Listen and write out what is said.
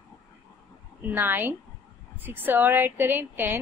9, 6 और ऐड करें 10।